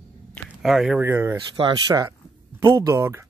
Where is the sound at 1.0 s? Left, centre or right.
Right.